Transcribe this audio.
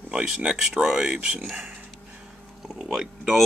Nice neck stripes and like